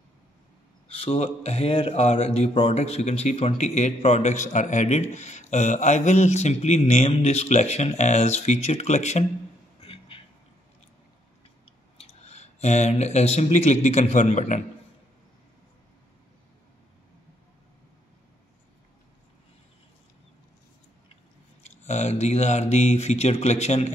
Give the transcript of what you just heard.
So here are the products. You can see 28 products are added. I will simply name this collection as featured collection and simply click the confirm button. These are the featured collection.